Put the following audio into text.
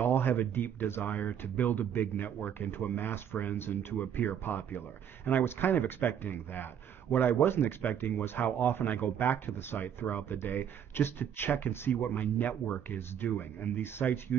All have a deep desire to build a big network and to amass friends and to appear popular. And I was kind of expecting that. What I wasn't expecting was how often I go back to the site throughout the day just to check and see what my network is doing. And these sites